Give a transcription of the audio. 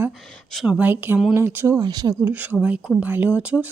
সবাই কেমন আছো? আশা করি সবাই খুব ভালো আছো।